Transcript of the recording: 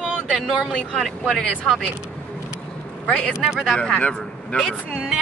Than normally what it is, huh, babe? Right? It's never that packed. Never, never. It's